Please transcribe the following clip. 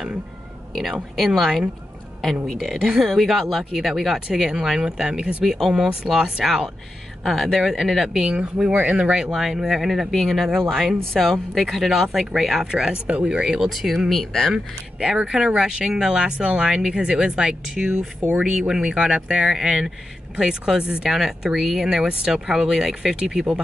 you know, in line. And we did. We got lucky that we got to get in line with them because we almost lost out. There ended up being, we weren't in the right line. There ended up being another line, so they cut it off like right after us, but we were able to meet them. They were kind of rushing the last of the line because it was like 2:40 when we got up there, and the place closes down at 3, and there was still probably like 50 people